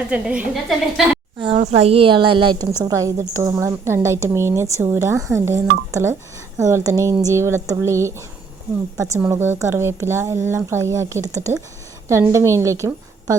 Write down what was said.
നമ്മൾ ഫ്രൈ ചെയ്യാനുള്ള എല്ലാ ഐറ്റംസും ഫ്രൈ ചെയ്തെടുത്തു. നമ്മൾ രണ്ട് ഐറ്റം മീൻ, ചൂര, അതിന്റെ നത്തൽ, അതുപോലെ തന്നെ ഇഞ്ചി, വെളുത്തുള്ളി, പച്ചമുളക്, കറിവേപ്പില എല്ലാം ഫ്രൈ ആക്കി എടുത്തിട്ട് രണ്ട് മീനിലേക്കും.